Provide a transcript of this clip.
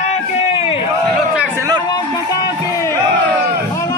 Salute, sir, salute. Bharat Mata ki.